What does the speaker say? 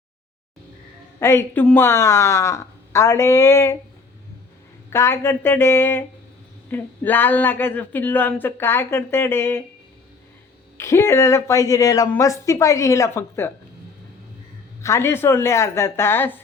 ऐ टुम्मा, अरे काय करते डे? लाल नाकाचं पिल्लू आमचं काय करते डे? खेळायला पाहिजे रे ह्याला, मस्ती पाहिजे हिला फक्त. खाली सोडले अर्धा तास.